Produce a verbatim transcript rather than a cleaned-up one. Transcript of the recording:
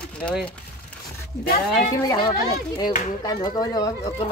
ले इधर आ। देखिए हम अपने ए, का धोखा।